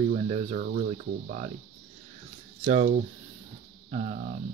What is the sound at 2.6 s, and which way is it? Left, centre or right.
Speech, right.